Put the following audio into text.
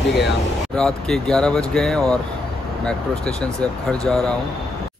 भी गया। रात के 11 बज गए हैं और मेट्रो स्टेशन से अब घर जा रहा हूँ।